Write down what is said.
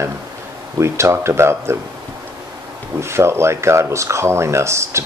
We talked about that we felt like God was calling us to